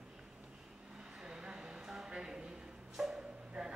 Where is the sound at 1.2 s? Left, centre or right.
Centre.